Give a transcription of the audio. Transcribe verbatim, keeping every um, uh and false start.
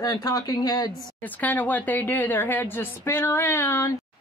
And talking heads. It's kind of what they do. Their heads just spin around.